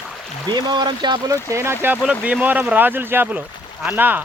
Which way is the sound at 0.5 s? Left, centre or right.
Right.